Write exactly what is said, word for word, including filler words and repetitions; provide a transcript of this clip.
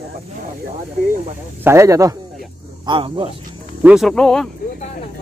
Saya jatuh. Ah, bos. Nyusruk doang.